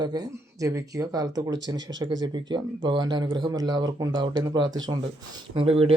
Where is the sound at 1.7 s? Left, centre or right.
Right.